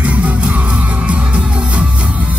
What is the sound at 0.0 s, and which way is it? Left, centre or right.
Music, right.